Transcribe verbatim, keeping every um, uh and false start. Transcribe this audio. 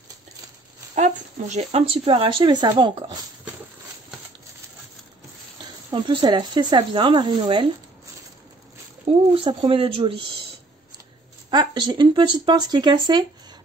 Hop, bon, j'ai un petit peu arraché, mais ça va encore. En plus, elle a fait ça bien, Marie-Noël. Ouh, ça promet d'être joli. Ah, j'ai une petite pince qui est cassée.